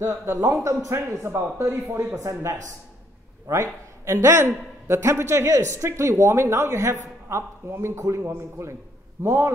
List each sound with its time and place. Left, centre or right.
0.0 s a man's voice: right